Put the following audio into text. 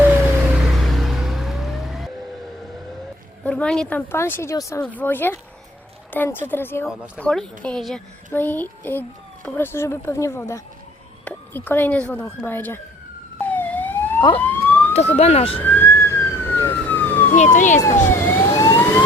Normalnie tam pan siedział sam w wozie, ten co teraz jechał, O, następny. Kolejny jedzie. No i po prostu, żeby pewnie wodę. I kolejny z wodą chyba jedzie. O, to chyba nasz. Nie, to nie jest nasz.